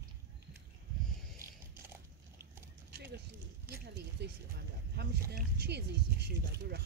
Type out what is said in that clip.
这个是意大利最喜欢的，他们是跟 cheese 一起吃的，就是。